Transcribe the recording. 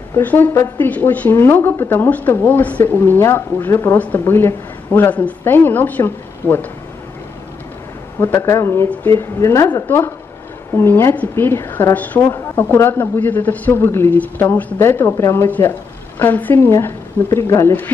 Пришлось подстричь очень много, потому что волосы у меня уже просто были в ужасном состоянии. Ну, в общем, вот. Вот такая у меня теперь длина, зато у меня теперь хорошо, аккуратно будет это все выглядеть, потому что до этого прям эти концы меня напрягали.